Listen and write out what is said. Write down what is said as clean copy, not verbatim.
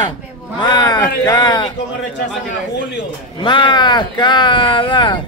Mascada. ¿Cómo rechazan a Julio? Mascada.